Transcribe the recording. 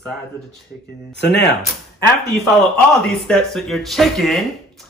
Sides of the chicken. So now, after you follow all these steps with your chicken,